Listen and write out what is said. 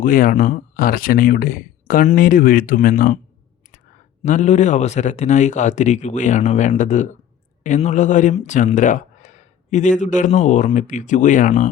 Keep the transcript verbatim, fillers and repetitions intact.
യാണ് അർച്ചനയുടെ കണ്ണീര് വീഴ്ത്തുമെന്ന്. നല്ലൊരു അവസരത്തിനായി കാത്തിരിക്കുകയാണ് വേണ്ടത് എന്നുള്ള കാര്യം ചന്ദ്ര ഇതേ തുടർന്ന് ഓർമ്മിപ്പിക്കുകയാണ്.